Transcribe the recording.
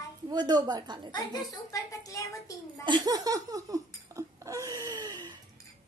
वो 2 बार खा लेते हैं। और जो सुपर पतले हैं वो 3 बार।